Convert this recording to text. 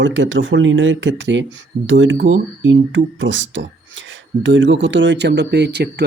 ক্ষেত্রফল নির্ণয়ের ক্ষেত্রে দৈর্ঘ্য ইন্টু প্রস্থ। দৈর্ঘ্য কত রয়েছে আমরা পেয়েছি একটু।